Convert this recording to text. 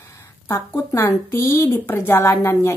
Takut nanti di perjalanannya